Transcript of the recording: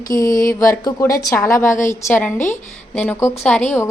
Work కూడా చాలా బాగా ఇచ్చారండి. నేను ఒక్కొక్కసారి.